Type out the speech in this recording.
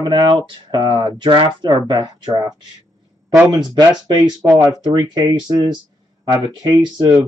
Coming out. Draft. Bowman's Best Baseball. I have 3 cases. I have a case of